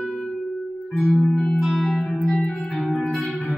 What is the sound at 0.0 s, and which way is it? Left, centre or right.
Music, centre.